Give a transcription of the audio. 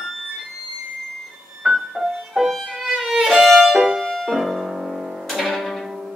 (no speech)